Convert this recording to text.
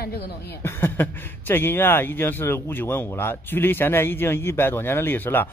这个东西。这银元啊，已经是五级文物了，距离现在已经100多年的历史了。